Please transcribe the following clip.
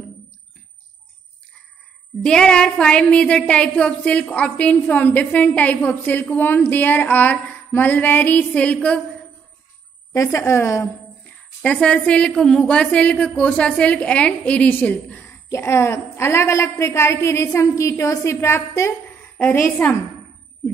There are five major types of silk obtained from different type of silkworm. There are mulberry silk, tussar silk, muga silk, kosa silk and eri silk. अलग अलग प्रकार के रेशम कीटों से प्राप्त रेशम।